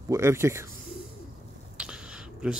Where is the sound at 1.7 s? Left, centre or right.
Centre.